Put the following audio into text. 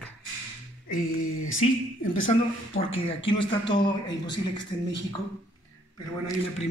Sí, empezando porque aquí no está todo, es imposible que esté en México, pero bueno, hay una primera.